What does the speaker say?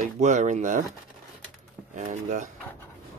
They were in there, and.